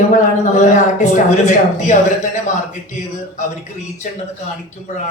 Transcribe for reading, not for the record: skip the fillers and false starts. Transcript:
ചെയ്യുമ്പോഴാണ് നമ്മളൊരു ആർട്ടിസ്റ്റ് ഒരു വ്യക്തി അവരെ തന്നെ മാർക്കറ്റ് ചെയ്ത് അവർക്ക് റീച്ച് ഉണ്ടെന്ന് കാണിക്കുമ്പോഴാണ്.